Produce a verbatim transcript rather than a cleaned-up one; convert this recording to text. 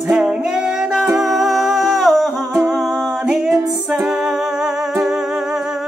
Hanging on inside.